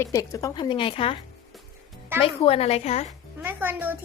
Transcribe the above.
เด็กๆจะต้องทำยังไงคะ ไม่ควรอะไรคะ ไม่ควรดู